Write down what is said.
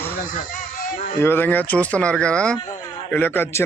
ఈ విధంగా చూస్తున్నారు కదా, వీళ్ళ యొక్క.